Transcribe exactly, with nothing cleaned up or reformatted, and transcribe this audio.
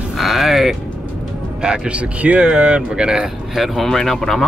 All right, package secured. We're gonna head home right now, but I'm